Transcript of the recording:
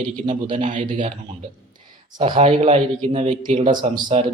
ഇരിക്കുന്ന ബുധനായത് കാരണം കൊണ്ട് സഹായികളായിരിക്കുന്ന വ്യക്തികളുടെ സംസാര.